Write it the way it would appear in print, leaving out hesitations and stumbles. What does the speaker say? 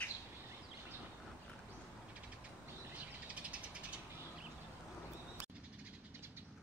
(no speech)